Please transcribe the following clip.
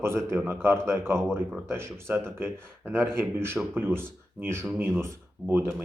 Позитивна карта, яка говорить про те, що все-таки енергія більше в плюс, ніж в мінус буде.